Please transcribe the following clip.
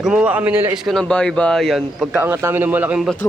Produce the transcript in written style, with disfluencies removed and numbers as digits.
Gumawa kami nila Isko ng bahay-bahayan. Pagkaangat namin ng malaking bato.